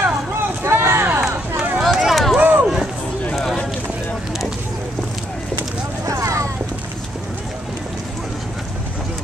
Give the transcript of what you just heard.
Roll Tide! Woo!